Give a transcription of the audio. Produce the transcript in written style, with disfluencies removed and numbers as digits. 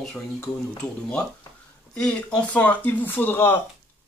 Sur une icône autour de moi. Et enfin, il vous faudra